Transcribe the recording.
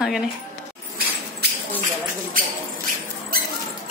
ಹಾಗೇನೆ.